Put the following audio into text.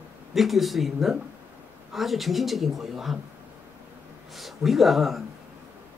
느낄 수 있는 아주 정신적인 고요함. 우리가